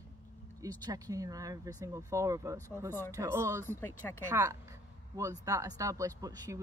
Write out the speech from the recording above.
Is checking in on every single four of us. Because to us, complete checking. Pack was that established, but she